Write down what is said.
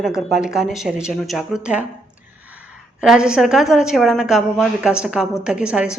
નગરપાલિકાને શહેરીજનો જાગૃત થયા. રાજ્ય સરકાર દ્વારા છેવાડાના ગામોમાં વિકાસના કામો થકી સારી.